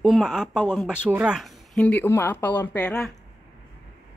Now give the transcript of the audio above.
Umaapaw ang basura, hindi umaapaw ang pera.